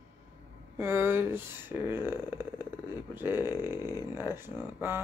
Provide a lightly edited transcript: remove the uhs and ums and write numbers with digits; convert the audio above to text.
Rose Labor Day National.